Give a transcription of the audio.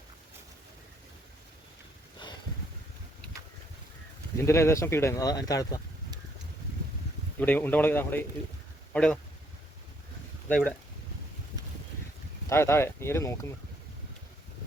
ഇതിന്റെ ഏകദേശം പീഡായിരുന്നു. അതിന് താഴത്താ ഇവിടെ ഉണ്ടമുളക് അവിടെ അവിടെ ഇതാ ഇവിടെ താഴെ താഴെ നീ നോക്കുന്നു.